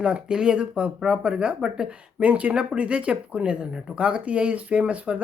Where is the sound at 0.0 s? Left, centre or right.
Centre.